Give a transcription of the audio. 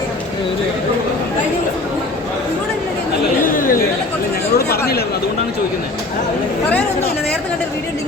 കഴിഞ്ഞ ദിവസം നിങ്ങളോട് ഞങ്ങളോട് പറഞ്ഞില്ലായിരുന്നു, അതുകൊണ്ടാണ് ചോദിക്കുന്നത്. പറയാനൊന്നുമില്ല. നേരത്തെ കണ്ട വീഡിയോ.